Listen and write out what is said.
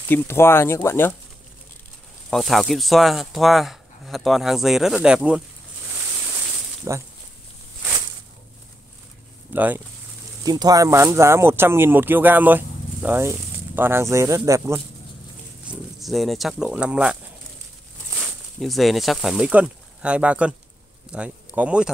Kim thoa nhé các bạn nhé. Hoàng thảo kim xoa thoa, toàn hàng dề rất là đẹp luôn. Đây. Đấy. Kim thoa em bán giá 100.000 1 kg thôi. Đấy, toàn hàng dề rất đẹp luôn. Dề này chắc độ 5 lạng. Nhưng dề này chắc phải mấy cân, 2-3 cân. Đấy, có mỗi thằng.